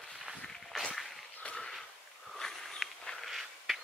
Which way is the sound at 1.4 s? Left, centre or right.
Left.